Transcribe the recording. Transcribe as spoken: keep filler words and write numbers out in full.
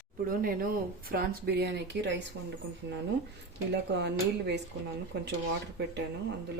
ఇప్పుడు నేను ఫ్రాన్స్ బిర్యానీకి రైస్ వండుకుంటున్నాను. ఇలా నీళ్ళు వేసుకున్నాను, కొంచెం వాటర్ పెట్టాను అందులో.